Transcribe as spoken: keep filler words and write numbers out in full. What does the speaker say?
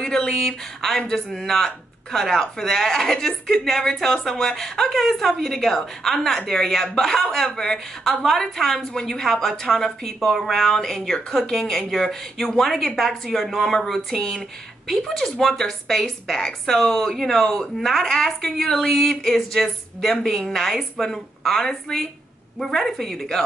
You to leave. I'm just not cut out for that. I just could never tell someone, okay, it's time for you to go. I'm not there yet. But however, a lot of times when you have a ton of people around and you're cooking and you're you want to get back to your normal routine, people just want their space back. So, you know, not asking you to leave is just them being nice, but honestly, we're ready for you to go.